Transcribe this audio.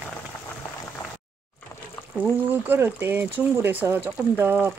부글부글 끓을 때 중불에서 조금 더.